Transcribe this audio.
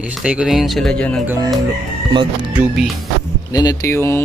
I-stay ko na yun sila dyan hanggang mag-juby. Then ito yung